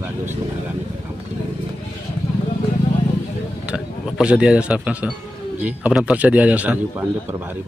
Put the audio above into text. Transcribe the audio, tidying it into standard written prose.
आगे उसको भगाने का काम करेंगे। परिचय दिया जाए सर अपना सर। जी, अपना परिचय दिया जाए सर। राजीव पांडे, प्रभारी।